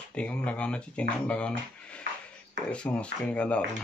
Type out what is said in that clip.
Tingum lagaona chi chinam lagaona. Esu muskil ge ada.